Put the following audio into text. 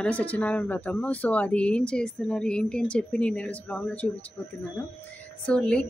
సత్యనారాయణ వ్రతము. సో అది ఏం చేస్తున్నారు ఏంటి అని చెప్పి నేను ఈరోజు బ్లాగ్లో చూపించబోతున్నాను. So late.